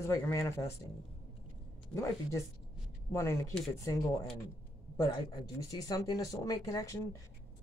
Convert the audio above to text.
Is what you're manifesting. You might be just wanting to keep it single, but I do see something, a soulmate connection.